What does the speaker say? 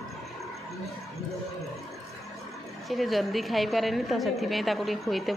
ସେ ଟିକେ ଜଲ୍ଦି ଖାଇପାରେନି ତ, ସେଥିପାଇଁ ତାକୁ ଟିକେ ଖୁଆଇତେ।